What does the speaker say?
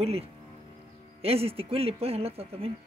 Es itzticuili, pues, el otro también.